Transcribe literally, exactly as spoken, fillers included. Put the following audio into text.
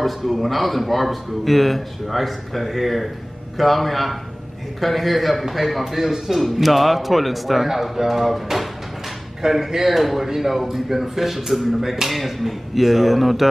School. When I was in barber school, Yeah. man, sure, I used to cut hair. Cause I mean, I cutting hair helped me pay my bills too. You know, No, I totally worked a understand. warehouse job, and cutting hair would, you know, be beneficial to me to make ends meet. So, Yeah, yeah, no doubt.